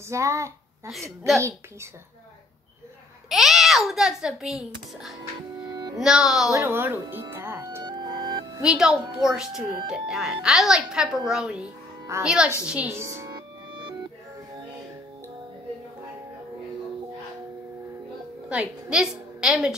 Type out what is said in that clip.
Is that? That's mean pizza. Ew, that's the beans. No. We don't want to eat that. We don't force to eat that. I like pepperoni. He likes cheese. Like this image.